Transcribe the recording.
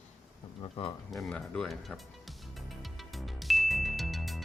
แล้วก็แน่นหนาด้วยนะครับ